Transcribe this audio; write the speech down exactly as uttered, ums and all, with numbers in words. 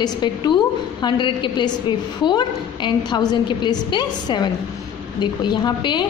Place पे to, hundred के place पे four and thousand के प्लेस पे सेवन। देखो यहाँ पे।